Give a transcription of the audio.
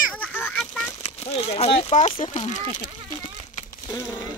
Ib pob xwb.